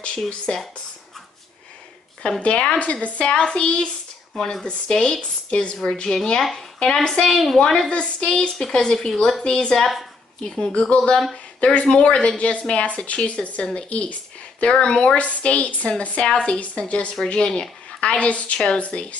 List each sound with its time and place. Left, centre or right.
0.5 s a woman's voice: centre
2.4 s a woman's voice: left
5.5 s a woman's voice: left
8.5 s a woman's voice: centre; by 19.1 s left